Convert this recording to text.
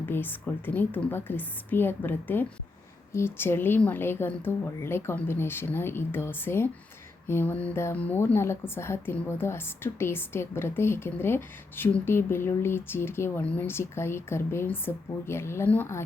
ಬೇಯಿಸ್ಕೊಳ್ತೀನಿ. ತುಂಬ ಕ್ರಿಸ್ಪಿಯಾಗಿ ಬರುತ್ತೆ. ಈ ಚಳಿ ಮಳೆಗಂತೂ ಒಳ್ಳೆ ಕಾಂಬಿನೇಷನು ಈ ದೋಸೆ. ಒಂದು 3-4 ಸಹ ತಿನ್ಬೋದು, ಅಷ್ಟು ಟೇಸ್ಟಿಯಾಗಿ ಬರುತ್ತೆ. ಏಕೆಂದರೆ ಶುಂಠಿ, ಬೆಳ್ಳುಳ್ಳಿ, ಜೀರಿಗೆ, ಒಣಮೆಣ್ಸಿಕಾಯಿ, ಕರಿಬೇವಿನ ಸೊಪ್ಪು ಎಲ್ಲನೂ.